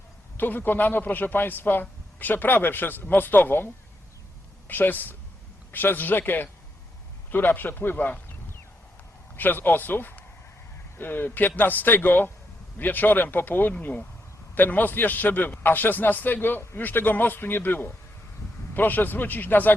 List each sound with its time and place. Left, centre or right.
0.3 s a man's voice: left
4.7 s a man's voice: left